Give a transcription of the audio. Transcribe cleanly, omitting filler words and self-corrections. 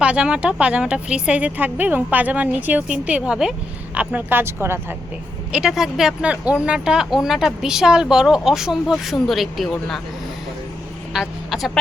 পাজামাটা free সাইজে থাকবে এবং পাজামার নিচেও কিন্তু এভাবে আপনার কাজ করা থাকবে। এটা থাকবে আপনার ওড়নাটা। ওড়নাটা বিশাল বড়, অসম্ভব সুন্দর একটি ওড়না। আচ্ছা।